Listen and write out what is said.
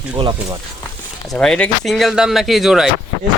গোলাপি বাট। আচ্ছা ভাই, এটা কি সিঙ্গেল দাম নাকি জোড়ায়?